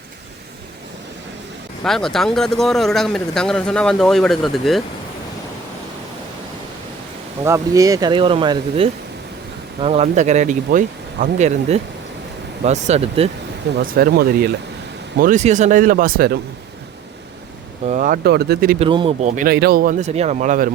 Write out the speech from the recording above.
பாருங்க, தங்குறதுக்கு ஒரு இடம் இருக்குது. தங்குறேன்னு சொன்னால் வந்து ஓய்வு எடுக்கிறதுக்கு. அங்கே அப்படியே கரையோரமாக இருக்குது. நாங்கள் அந்த கரையடிக்கு போய் அங்கேருந்து பஸ் எடுத்து, பஸ் வருமோ தெரியல, மொரிசியஸ் இதில் பஸ் வரும். ஆட்டோ எடுத்து திருப்பி ரூமுக்கு போவோம். ஏன்னா இரவு வந்து சரியான மழை வரும்.